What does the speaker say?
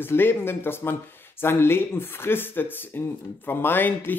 Leben nimmt, dass man sein Leben fristet in vermeintlich.